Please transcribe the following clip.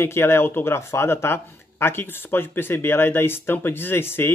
Aqui ela é autografada, tá? Aqui que vocês podem perceber, ela é da estampa 16.